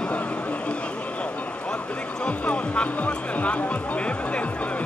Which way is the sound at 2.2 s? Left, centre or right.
Centre.